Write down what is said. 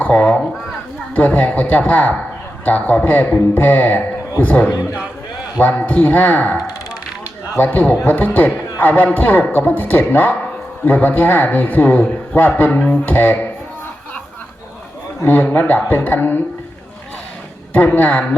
ของ ตัวแทนของเจ้าภาพกะขอแผ่บุญแผ่กุศล วันที่ 5 วันที่ 6 วันที่ 7 เอาวันที่ 6 กับวันที่ 7 เนาะ หรือวันที่ 5 นี่คือว่าเป็นแขก เรียงลำดับเป็นการ เตรียมงาน